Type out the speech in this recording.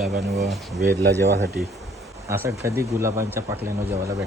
गुलाबांवर वेदला जेवासाठी असं कधी गुलाबांच्या पाकळ्यांवर जेवायला भेट.